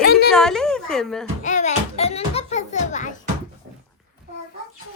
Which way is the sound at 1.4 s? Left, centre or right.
Centre.